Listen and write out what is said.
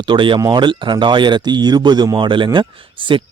உடைய மாடல் 2020 மாடலுங்க. செட்.